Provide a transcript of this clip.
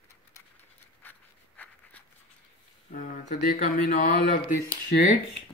So they come in all of these shades.